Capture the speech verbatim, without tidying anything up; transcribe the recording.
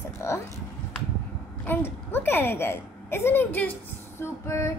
And look at it, guys. Isn't it just super?